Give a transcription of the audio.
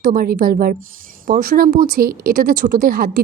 তোমার রিভলভার। পরশুরাম বলছে, এটাতে ছোটদের হাত দিতে।